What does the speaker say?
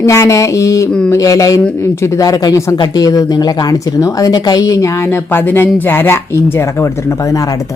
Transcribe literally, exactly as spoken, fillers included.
ഞാൻ ഈ A line churidar കഴിഞ്ഞ ദിവസം കട്ട് ചെയ്ത് നിങ്ങളെ കാണിച്ചിരുന്നു. അതിന്റെ കൈ ഞാൻ പതിനഞ്ചര ഇഞ്ച് ഇറക്കം എടുത്തിട്ടുണ്ട്, പതിനാറ് അടുത്ത്.